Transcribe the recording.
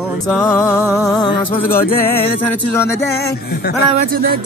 Song. I'm supposed to go day, the 10 to 2 on the day, but I went to the